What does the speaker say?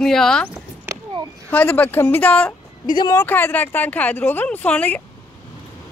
Ya. Hadi bakın bir daha, bir de mor kaydıraktan kaydır, olur mu? Sonra.